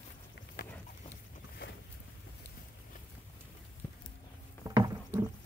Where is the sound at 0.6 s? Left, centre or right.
Left.